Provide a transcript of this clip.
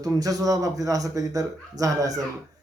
तुमच्या सुद्धा बाबतीत असं कधी तर झालं असेल.